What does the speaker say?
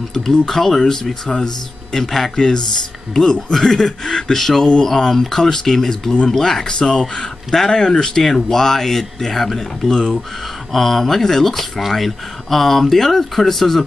The blue colors, because Impact is blue. The show color scheme is blue and black, so that I understand why they have it blue. Like I said, it looks fine. The other criticism